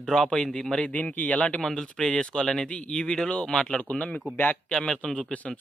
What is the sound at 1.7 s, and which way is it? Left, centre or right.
Speech, centre.